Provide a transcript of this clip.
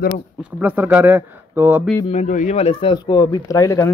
उधर उसको प्लास्टर कर रहे हैं। तो अभी मैं जो ये वाला हिस्सा है उसको अभी तराई लगाने।